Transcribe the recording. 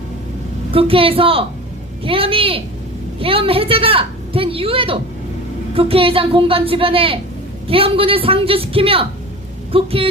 국회에서 계엄 해제가 된 이후에도 국회의장 공간 주변에 계엄군을 상주시키며 국회.